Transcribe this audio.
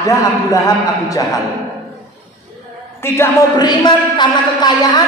Ada Abu Lahab, Abu Jahal. Tidak mau beriman karena kekayaan.